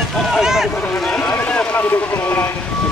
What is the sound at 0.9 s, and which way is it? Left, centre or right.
Run, centre.